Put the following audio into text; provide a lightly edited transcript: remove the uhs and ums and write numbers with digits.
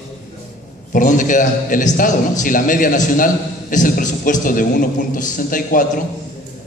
¿Por dónde queda el Estado, no? Si la media nacional es el presupuesto de 1.64.